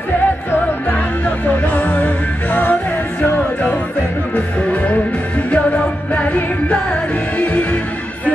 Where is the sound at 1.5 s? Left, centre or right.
Left.